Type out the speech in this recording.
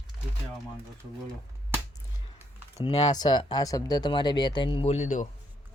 શું કહેવા માંગો છો, બોલો. તમને આ શબ્દ તમારે બે ત્રણ બોલી દો.